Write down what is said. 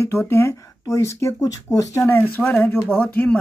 होते हैं। तो इसके कुछ क्वेश्चन आंसर हैं जो बहुत ही।